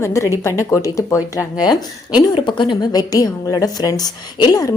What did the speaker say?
வந்து ரெடி பண்ண கூட்டிட்டு போயிட்டுறாங்க. இன்னொரு பக்கம் நம்ம வெட்டி அவங்களோட ஃப்ரெண்ட்ஸ் எல்லாருமே.